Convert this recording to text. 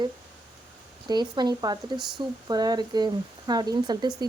Taste பண்ணி பார்த்துட்டு சூப்பராக இருக்குது அப்படின்னு சொல்லிட்டு.